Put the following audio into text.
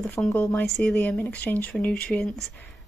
The fungal mycelium in exchange for nutrients.